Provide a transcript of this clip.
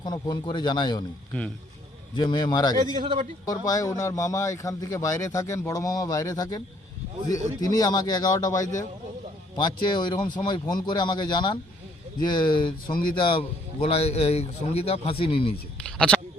কোনো ফোন করে জানাইও নি যে মেয়ে মারা গেছে। খবর পায় ওনার মামা এখান থেকে বাইরে থাকেন, বড় মামা বাইরে থাকেন, তিনি আমাকে 11টা বাজতে 5-এ ওই রকম সময় ফোন করে আমাকে জানান যে সঙ্গীতা গলায়, এই সঙ্গীতা ফাঁসি নিয়ে নিয়েছে। আচ্ছা।